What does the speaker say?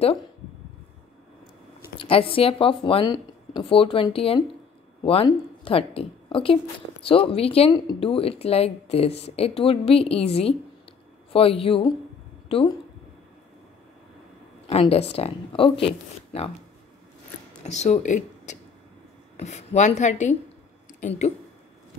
The HCF of 420 and 130. Okay, so we can do it like this. It would be easy for you to understand. Okay, now so it 130 into